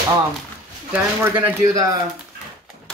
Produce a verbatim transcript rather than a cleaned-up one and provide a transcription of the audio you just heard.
Um, then we're gonna do the.